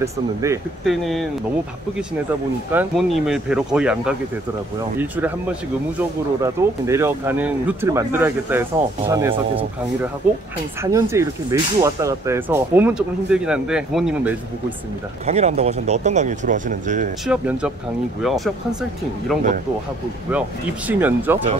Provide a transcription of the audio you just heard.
했었는데 그때는 너무 바쁘게 지내다 보니까 부모님을 뵈러 거의 안 가게 되더라고요. 일주일에 한 번씩 의무적으로라도 내려가는 루트를 만들어야겠다 해서 부산에서 계속 강의를 하고 한 4년째 이렇게 매주 왔다 갔다 해서 몸은 조금 힘들긴 한데 부모님은 매주 보고 있습니다. 강의를 한다고 하셨는데 어떤 강의 주로 하시는지? 취업 면접 강의고요. 취업 컨설팅 이런 것도 하고 있고요. 입시 면접,